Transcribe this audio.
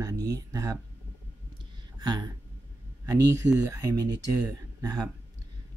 ณะนี้นะครับ อันนี้คือ iManager นะครับ